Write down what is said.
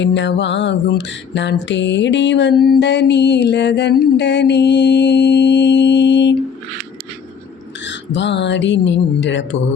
என்னவாகும் நான் தேடி வந்த நீலகண்டனே. வாடி நின்ற.